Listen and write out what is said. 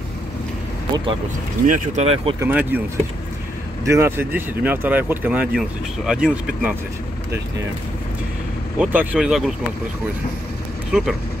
Вот так вот. У меня еще вторая ходка на 11. 12:10, у меня вторая ходка на 11 часов. 11:15, точнее. Вот так сегодня загрузка у нас происходит. Супер.